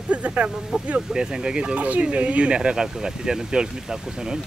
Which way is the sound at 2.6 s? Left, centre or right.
Centre.